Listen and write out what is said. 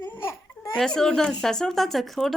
Veya sen oradan istersen oradan tak. Oradan.